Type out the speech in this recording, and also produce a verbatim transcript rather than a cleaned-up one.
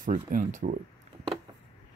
Effort into it.